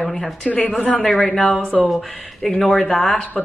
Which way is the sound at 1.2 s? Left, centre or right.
Centre.